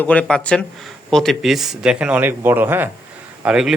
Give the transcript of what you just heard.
করে পাচ্ছেন প্রতি পিস। দেখেন অনেক বড়, হ্যাঁ। আর এগুলি।